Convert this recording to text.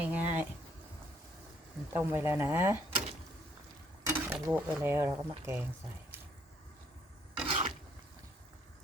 ง่ายๆ มันต้มไว้แล้วนะ เราลวกไว้แล้วเราก็มาแกงใส่